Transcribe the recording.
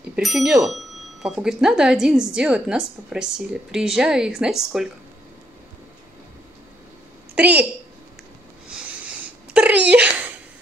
И прифигела. Папа говорит, надо один сделать, нас попросили. Приезжаю, их знаете сколько? Три! Три!